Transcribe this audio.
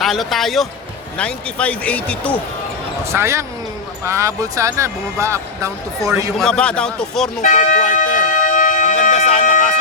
Talo tayo, 95-82. Sayang, mahabol sana. Bumaba up down to 4 yung ano, Bumaba down to 4 nung fourth quarter. Ang ganda sana kaso.